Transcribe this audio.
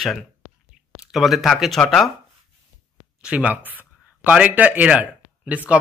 তোমাদের থাকে ছটা, 3 marks. Correct the error. Discover.